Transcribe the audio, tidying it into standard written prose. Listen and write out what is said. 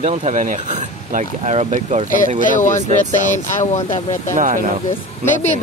Don't have any like Arabic or something. We don't use those sounds. I won't have retention of this. Maybe.